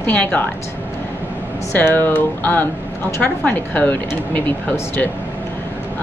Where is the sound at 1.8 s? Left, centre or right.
Left.